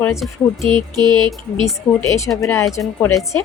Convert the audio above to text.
করেছে, ফুটি, cake, biscuit এসবের আয়োজন করেছে।